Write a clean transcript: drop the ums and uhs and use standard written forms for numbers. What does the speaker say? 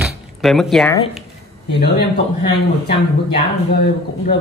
Về mức giá ấy, thì đối với em cộng 2 100 thì mức giá cũng rơi.